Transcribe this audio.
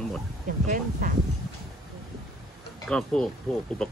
งหมด อย่างเช่นสัตว์ ก็พวกอุป